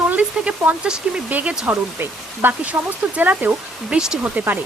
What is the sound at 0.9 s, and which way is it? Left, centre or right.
Speech, centre.